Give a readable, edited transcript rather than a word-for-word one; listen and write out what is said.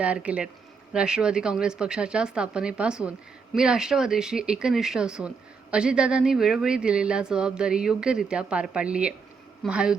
तयार केलेत. राष्ट्रवादी काँग्रेस पक्षाच्या स्थापनेपासून मी राष्ट्रवादीशी एकनिष्ठ असून अजितदादांनी वेळोवेळी दिलेल्या जबाबदारी योग्यरित्या पार पाडली आहे. महायुती.